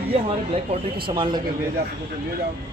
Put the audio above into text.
ये हमारे black pottery के सामान लगे हुए हैं।